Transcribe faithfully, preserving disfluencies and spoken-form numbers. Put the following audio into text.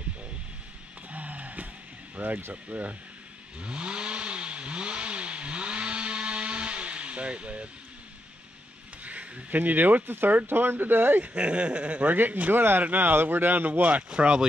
Rags up there. Sorry, lad. Can you do it the third time today? We're getting good at it now that we're down to what? Probably.